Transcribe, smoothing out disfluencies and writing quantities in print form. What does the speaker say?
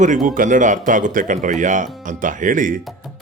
ದೇವರಿಗೂ ಕನ್ನಡ ಅರ್ಥ ಆಗುತ್ತೆ ಕಣ್ರಯ್ಯ ಅಂತ ಹೇಳಿ.